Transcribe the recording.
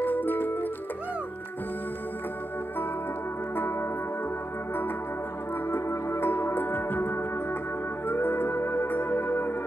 (no speech)